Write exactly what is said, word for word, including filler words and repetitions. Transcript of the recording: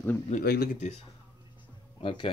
Like, look at this. Okay.